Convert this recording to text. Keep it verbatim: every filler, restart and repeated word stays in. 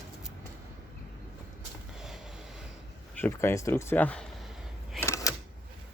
Szybka instrukcja.